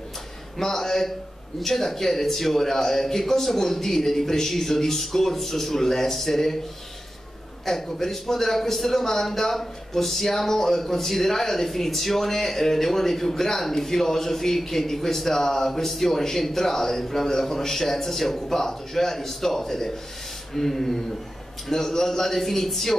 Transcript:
Ma c'è da chiedersi ora che cosa vuol dire di preciso discorso sull'essere? Ecco, per rispondere a questa domanda possiamo considerare la definizione di uno dei più grandi filosofi che di questa questione centrale del problema della conoscenza si è occupato, cioè Aristotele. La definizione